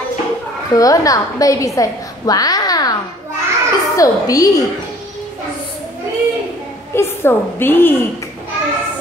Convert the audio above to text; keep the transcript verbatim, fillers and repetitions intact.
Good. Now, baby say, wow, it's so big. It's so big.